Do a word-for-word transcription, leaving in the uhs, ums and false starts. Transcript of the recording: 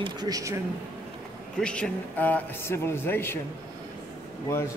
Christian Christian uh, civilization was.